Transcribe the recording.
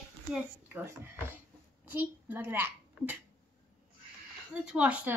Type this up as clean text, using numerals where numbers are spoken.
Yes, it goes. See, look at that. Let's wash the.